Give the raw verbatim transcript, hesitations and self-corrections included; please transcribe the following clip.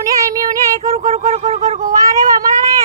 आहे, मिळून आहे, करू करू करू करू करू करू. वा रे वा, मला नाही.